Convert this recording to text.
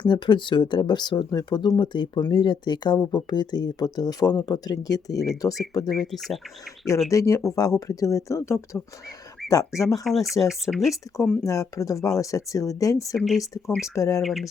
Не працює. Треба все одно і подумати, і поміряти, і каву попити, і по телефону потрендіти, і відосик подивитися, і родині увагу приділити. Ну, тобто, так, замахалася з цим листиком, продовбалася цілий день з цим листиком, з перервами.